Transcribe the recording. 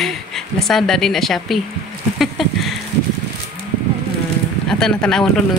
Lazada din na Shopee. Ato na tanawon ron.